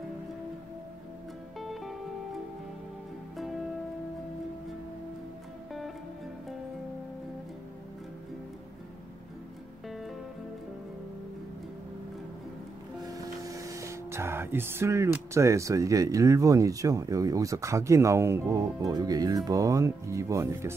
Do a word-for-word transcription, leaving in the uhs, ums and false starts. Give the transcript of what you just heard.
자, 있을 유자에서 이게 일 번이죠. 여기, 여기서 각이 나온 거, 어, 여기 일 번, 이 번 이렇게.